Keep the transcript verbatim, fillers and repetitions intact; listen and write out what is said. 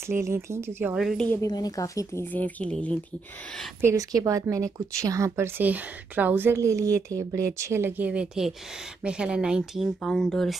ले ली थी, क्योंकि ऑलरेडी अभी मैंने काफ़ी चीज़ें की ले ली थी। फिर उसके बाद मैंने कुछ यहाँ पर से ट्राउज़र ले लिए थे, बड़े अच्छे लगे हुए थे, मेरे ख्याल है नाइनटीन पाउंड और।